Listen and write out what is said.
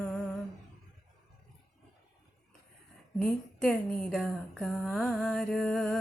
नित्य निराकार.